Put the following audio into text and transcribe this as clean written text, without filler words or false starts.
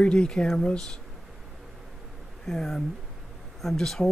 3D cameras, and I'm just